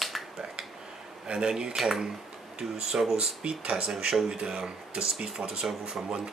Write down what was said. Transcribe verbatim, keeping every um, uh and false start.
Back. And then you can do servo speed test and it will show you the, the speed for the servo from one.